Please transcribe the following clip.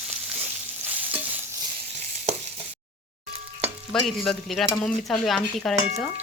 बघितली बघितली. इकडे आता मम्मी चालू आहे आमटी करायचं.